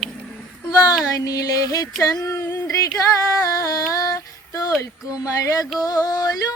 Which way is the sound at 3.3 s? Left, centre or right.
Left.